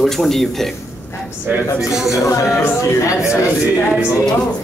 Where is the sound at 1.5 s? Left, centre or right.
Right.